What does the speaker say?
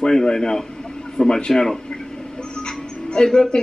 Playing right now for my channel. I broke.